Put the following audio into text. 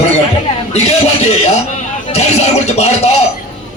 ఇదే పార్టీ అయ్యా. జగన్ సార్ గురించి మాట్లాడతా.